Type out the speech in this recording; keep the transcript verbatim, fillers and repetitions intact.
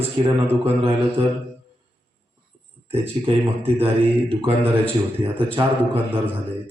किराणा दुकान राहिलं तर त्याची काही मक्तेदारी दुकानदाराची होती. आता चार दुकानदार झाले.